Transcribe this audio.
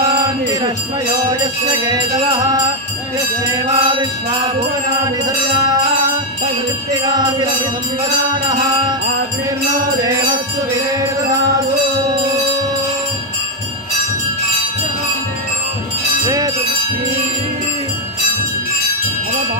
रश्मयो यस्य केतवः यस्येवा विश्वा भुवनानि सर्वा प्रकृत्तिकाभिरभिसंवदानः अग्निर्नो देवस्सु विवेदधातु।